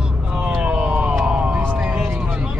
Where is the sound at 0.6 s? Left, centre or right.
Right.